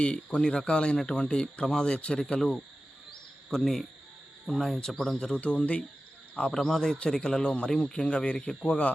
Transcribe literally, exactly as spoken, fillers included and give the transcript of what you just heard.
కొన్ని రకాలైనటువంటి ప్రమాద హెచ్చరికలు కొన్ని ఉన్నాయని చెప్పడం జరుగుతూ ఉంది. ఆ ప్రమాద హెచ్చరికలలో మరీ ముఖ్యంగా వీరికి ఎక్కువగా.